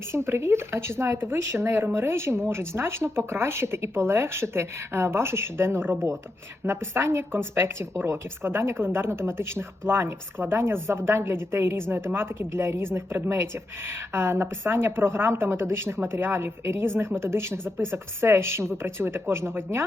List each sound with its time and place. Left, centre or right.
0.1 s a woman's voice: right